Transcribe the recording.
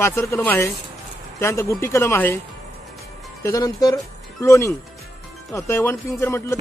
Watcher कलम आहे, त्यानंतर गुटी कलम आहे, त्याच्यानंतर cloning, Taiwan pink जर म्हटलं.